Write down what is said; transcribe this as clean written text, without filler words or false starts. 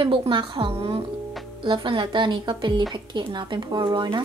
เป็น bookmark ของ Love and Letter นี้ก็เป็น repackage เนาะเป็น Polaroid นะ